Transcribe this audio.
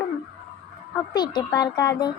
ஒப்பிட்டு பார்க்காதே.